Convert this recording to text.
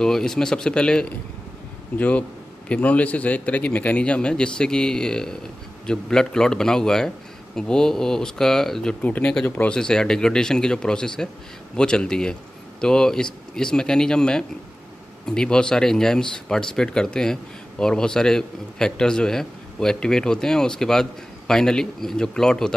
तो इसमें सबसे पहले जो फिब्रिनोलिसिस है एक तरह की मैकेनिज्म है जिससे कि जो ब्लड क्लॉट बना हुआ है वो उसका जो टूटने का जो प्रोसेस है या डिग्रेडेशन की जो प्रोसेस है वो चलती है। तो इस मैकेनिज्म में भी बहुत सारे एंजाइम्स पार्टिसिपेट करते हैं और बहुत सारे फैक्टर्स जो है वो एक्टिवेट होते हैं और उसके बाद फाइनली जो क्लॉट होता।